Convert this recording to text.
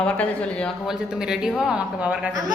বাবার কাছে চলে যাও। আমাকে বলছে তুমি রেডি হও, আমাকে বাবার কাছে।